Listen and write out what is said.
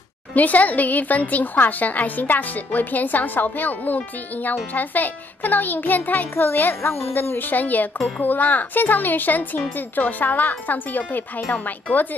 女神李玉芬竟化身爱心大使，为偏乡小朋友募集营养午餐费。看到影片太可怜，让我们的女神也哭哭啦。现场女神亲自做沙拉，上次又被拍到买锅子。